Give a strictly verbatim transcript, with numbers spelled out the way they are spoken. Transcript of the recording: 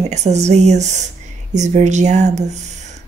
Essas veias esverdeadas.